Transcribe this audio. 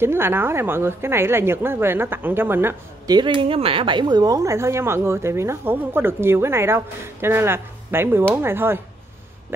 Chính là nó đây mọi người. Cái này là Nhật nó về nó tặng cho mình á. Chỉ riêng cái mã 714 này thôi nha mọi người, tại vì nó cũng không có được nhiều cái này đâu, cho nên là 714 này thôi.